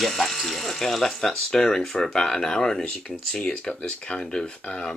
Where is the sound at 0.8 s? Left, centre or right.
Centre.